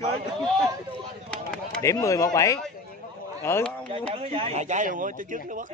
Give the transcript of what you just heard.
Điểm 11-7. Ừ. Hai trái luôn á, trước nó.